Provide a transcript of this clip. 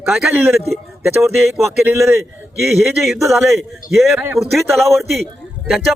काय काय लिहिलेलं आहे ते, त्याच्यावरती एक वाक्य लिहिलेलं आहे की हे जे युद्ध झालंय हे पृथ्वी तलावरती त्यांच्या.